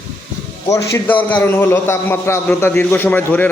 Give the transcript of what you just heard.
Cork sheet দেওয়ার কারণ হলো তাপমাত্রা আর্দ্রতা দীর্ঘ সময় ধরে।